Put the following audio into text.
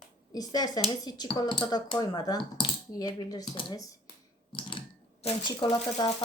İsterseniz hiç çikolata da koymadan yiyebilirsiniz. Ben çikolata daha